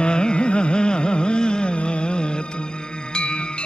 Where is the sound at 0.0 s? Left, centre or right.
Left.